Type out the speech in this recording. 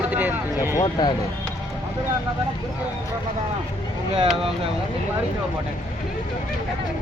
Photo. உங்க.